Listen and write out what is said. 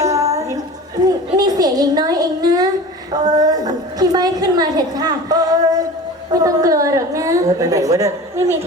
นี่เสียงหญิงน้อยเองนะ พี่ใบขึ้นมาเถอะจ้า ไม่ต้องกลัวหรอกนะ เออไปไหนวะเนี่ย ไม่มี